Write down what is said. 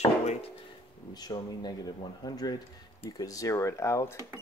Weight, it would show me negative 100. You could zero it out.